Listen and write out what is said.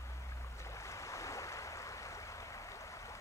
(no speech)